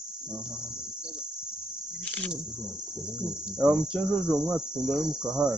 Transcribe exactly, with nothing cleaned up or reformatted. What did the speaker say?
Aha. Omu Kyenjojo mwatutungayo omu Kahara.